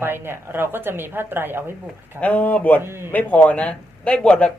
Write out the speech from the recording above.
ไปเนี่ยเราก็จะมีผ้าไตรเอาไว้บวชครับ เออบวชไม่พอนะ ได้บวชแบบ